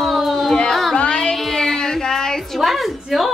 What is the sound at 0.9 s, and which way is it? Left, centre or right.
Speech, left.